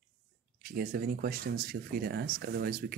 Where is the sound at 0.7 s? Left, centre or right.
Right.